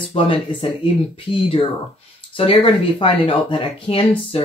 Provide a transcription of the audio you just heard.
This woman is an impeder. So they're going to be finding out that a Cancer